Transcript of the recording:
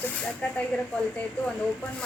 ಸಖತ್ತಾಗಿರೋ quality ಇತ್ತು. ಒಂದು open.